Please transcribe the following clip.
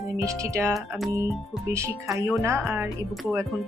মিষ্টিটা আমি খুব বেশি খাইও না, আর ইবুকেও এখন।